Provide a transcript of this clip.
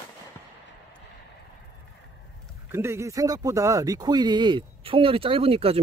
근데 이게 생각보다 recoil이 총열이 짧으니까 좀.